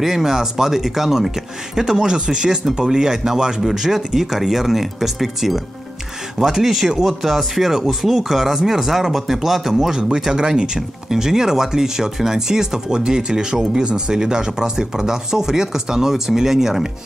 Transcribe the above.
Время спада экономики. Это может существенно повлиять на ваш бюджет и карьерные перспективы. В отличие от сферы услуг, размер заработной платы может быть ограничен. Инженеры, в отличие от финансистов, от деятелей шоу-бизнеса или даже простых продавцов, редко становятся миллионерами.